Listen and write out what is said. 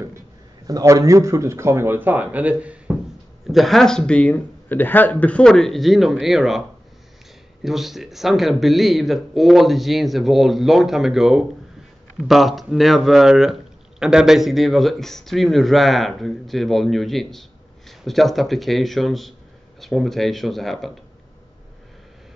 And are the new proteins coming all the time? And there has been, before the genome era, it was some kind of belief that all the genes evolved long time ago, but never, and then basically it was extremely rare to evolve new genes. It was just applications, small mutations that happened.